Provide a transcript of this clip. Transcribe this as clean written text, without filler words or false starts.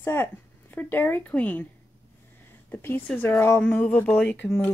Set for Dairy Queen. The pieces are all movable. You can move